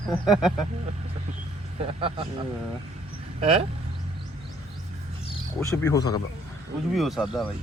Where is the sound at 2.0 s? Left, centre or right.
Centre.